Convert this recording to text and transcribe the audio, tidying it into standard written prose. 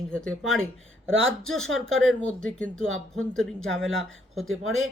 হতে পারে। রাজ্য সরকারের মধ্যে কিন্তু আভ্যন্তরীণ ঝামেলা হতে পারে।